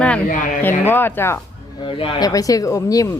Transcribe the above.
นั่น เห็นบ่เจ้า เออ อย่าไปซื้ออมยิ้ม